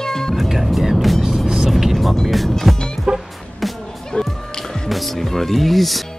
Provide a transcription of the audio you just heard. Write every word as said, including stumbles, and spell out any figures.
Oh, God damn, dude, this is suffocating my beard. I also need one of these.